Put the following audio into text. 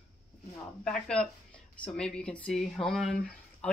Now back up so maybe you can see. Hold on.